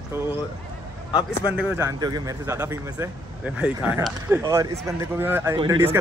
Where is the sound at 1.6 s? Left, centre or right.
Centre.